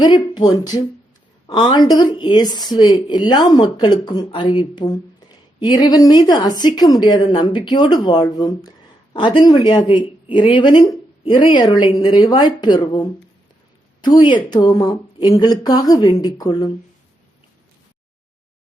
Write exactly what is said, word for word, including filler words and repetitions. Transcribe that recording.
இவரைப் போன்று ஆண்டவர் இயேசுவை எல்லா மக்களுக்கும் அறிவிப்போம். இறைவன் மீது அசைக்க முடியாத நம்பிக்கையோடு வாழ்வோம். அதன் வழியாக இறைவனின் இறை அருளை நிறைவாய் பெறுவோம். தூய தோமா எங்களுக்காக வேண்டிக் கொள்ளும்.